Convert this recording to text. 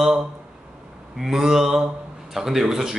자, 근데 여기서